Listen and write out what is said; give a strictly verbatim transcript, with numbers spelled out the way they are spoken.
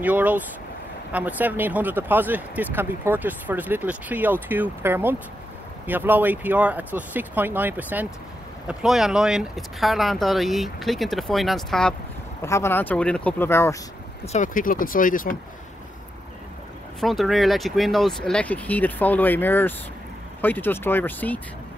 Euros, and with seventeen hundred deposit, this can be purchased for as little as three oh two per month. We have low A P R at just six point nine percent. Apply online, it's carland dot I E, click into the finance tab, we'll have an answer within a couple of hours. Let's have a quick look inside this one. Front and rear electric windows, electric heated fold-away mirrors, height adjust driver seat.